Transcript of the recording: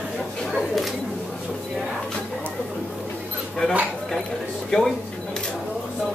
Ja, dan even kijken. Joey?